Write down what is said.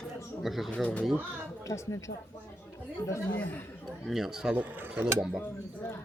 Може, спочатку жую? Часничок. Ні, сало, сало бомба.